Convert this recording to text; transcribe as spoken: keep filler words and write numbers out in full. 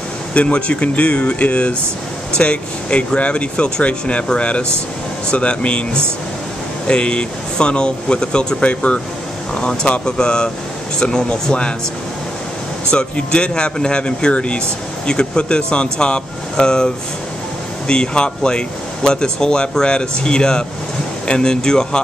Then what you can do is take a gravity filtration apparatus, so that means a funnel with a filter paper on top of a just a normal flask. So if you did happen to have impurities, you could put this on top of the hot plate, let this whole apparatus heat up, and then do a hot